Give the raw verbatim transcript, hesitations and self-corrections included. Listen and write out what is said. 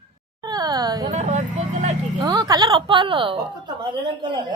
ಹ್ಞೂ, ಕಲರ್ ಒಪ್ಪಲ್ಲ.